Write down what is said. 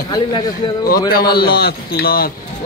খালি লাগেজ নিয়ে যাবো। ওতে আমার লস লস।